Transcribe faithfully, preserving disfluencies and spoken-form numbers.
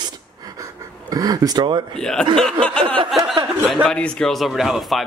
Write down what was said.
You stole it? Yeah. I invited these girls over to have a five.